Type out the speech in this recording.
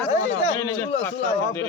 এই যে।